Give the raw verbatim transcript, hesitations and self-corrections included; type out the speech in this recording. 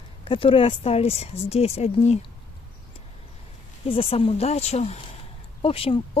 которые остались здесь одни, и за саму дачу. В общем,